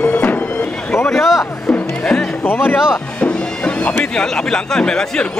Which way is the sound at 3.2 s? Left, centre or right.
Centre.